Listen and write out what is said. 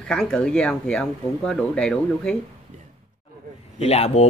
Kháng cự với ông thì ông cũng có đầy đủ vũ khí. Vậy là bộ.